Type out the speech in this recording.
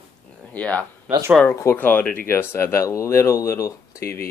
Yeah, that's where I record Call of Duty Ghosts at, that little, little TV.